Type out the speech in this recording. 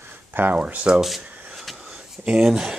power. So in